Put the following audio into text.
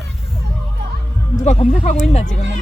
누가 검색하고 있나 지금?